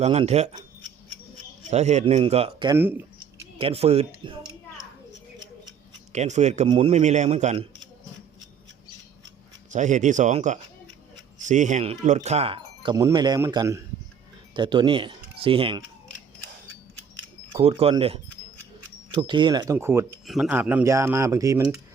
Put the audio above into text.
ว่างั้นเถอะ สาเหตุหนึ่งก็แกนฝืด แกนฝืดกับหมุนไม่มีแรงเหมือนกัน สาเหตุที่สองก็ สีแห้งลดค่ากับหมุนไม่แรงเหมือนกัน แต่ตัวนี้สีแห้ง ขูดก่อนเด้ ทุกทีแหละต้องขูดมันอาบน้ำยามาบางทีมัน